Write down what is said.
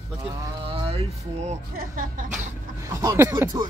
Ai, fuck. Oh, do it, do it.